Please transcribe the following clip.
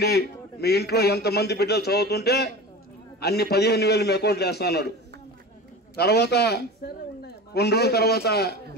మీ ఇంట్లో ఎంతమంది బిడ్డలు చదువుతుంటే అన్ని 15,000 మీ అకౌంట్లో వేస్తా అన్నాడు. తర్వాత కొన్ని రోజుల తర్వాత.